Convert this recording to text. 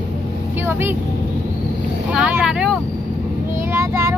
क्यों अभी कहाँ जा रहे हो? मेला जा।